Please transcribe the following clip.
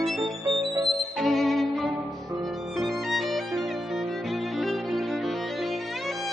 (no speech)